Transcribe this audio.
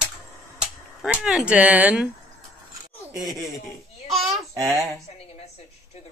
Brandon.